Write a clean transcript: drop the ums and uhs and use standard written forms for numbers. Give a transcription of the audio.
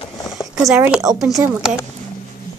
Because I already opened him, okay?